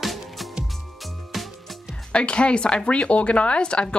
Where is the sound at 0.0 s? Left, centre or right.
Centre.